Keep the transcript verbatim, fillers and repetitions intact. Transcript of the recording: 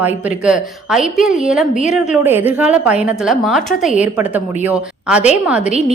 வாய்ப்பு இருக்கு. ஐபிஎல் ஏலம் வீரர்களோட எதிர்கால பயணத்துல மாற்றத்தை ஏற்படுத்த முடியும். அதே மாதிரி.